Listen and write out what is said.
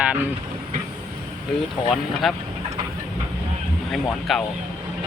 การ รื้อถอนนะครับ ไม้หมอนเก่า